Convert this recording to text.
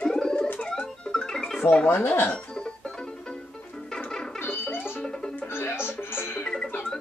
For why not?